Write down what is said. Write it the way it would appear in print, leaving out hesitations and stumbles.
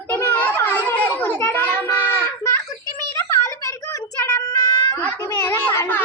మా కుట్టి మీద పాలు పెరుగు ఉంచడమ్మా. కుట్టి మీద పాలు.